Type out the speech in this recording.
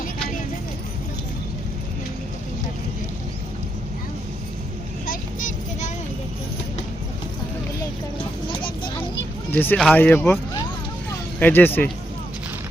Jessie, hi చెప్పు. ఏ Jessie.